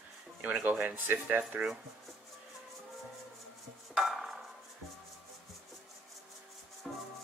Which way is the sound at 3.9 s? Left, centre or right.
Centre.